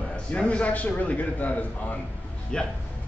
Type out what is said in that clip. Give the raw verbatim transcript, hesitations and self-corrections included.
You know who's actually really good at that is On. Yeah.